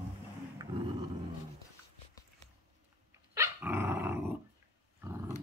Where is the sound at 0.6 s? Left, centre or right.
Centre.